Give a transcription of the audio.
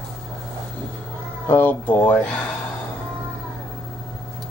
Oh boy.